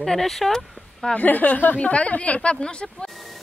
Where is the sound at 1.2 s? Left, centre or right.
Left.